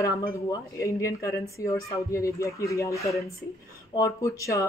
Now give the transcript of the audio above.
बरामद हुआ, Indian currency और सऊदी अरेबिया की रियाल करेंसी और कुछ।